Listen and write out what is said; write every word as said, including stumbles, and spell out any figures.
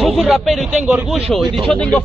Yo soy rapero y tengo orgullo, y yo tengo.